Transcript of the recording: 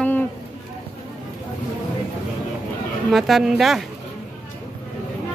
Matanda.